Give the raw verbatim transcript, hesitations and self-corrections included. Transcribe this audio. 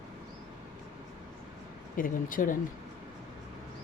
ఇదిగోండి చూడండి.